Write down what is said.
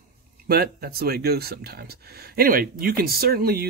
But that's the way it goes sometimes. Anyway, you can certainly use